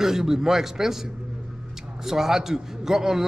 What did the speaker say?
It'll be more expensive. So I had to go online.